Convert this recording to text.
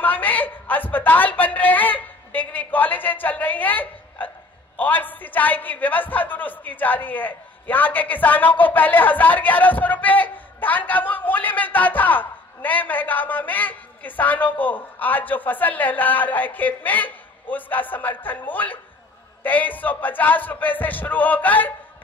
में अस्पताल बन रहे हैं, डिग्री कॉलेजें चल रही हैं और सिंचाई की व्यवस्था दुरुस्त की जा रही है। यहाँ के किसानों को पहले 1000-1100 रुपए धान का मूल्य मिलता था। नए महगामा में किसानों को आज जो फसल लहरा रहा है खेत में, उसका समर्थन मूल्य 2350 रुपए से शुरू होकर।